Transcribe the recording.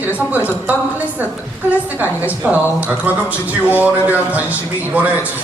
선보여줬던 클래스가 아닌가 싶어요. 아, 그만큼 GT1에 대한 관심이 이번에.